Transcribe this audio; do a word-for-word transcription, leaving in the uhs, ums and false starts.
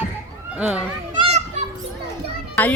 Uh.